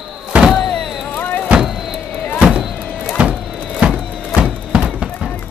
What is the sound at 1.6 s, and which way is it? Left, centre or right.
Music, centre.